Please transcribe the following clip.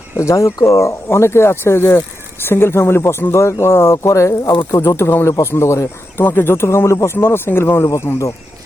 যাই হোক, অনেকে আছে যে সিঙ্গেল ফ্যামিলি পছন্দ করে, আবার কেউ যৌথ ফ্যামিলি পছন্দ করে। তোমাকে যৌথ ফ্যামিলি পছন্দ না সিঙ্গেল ফ্যামিলি পছন্দ?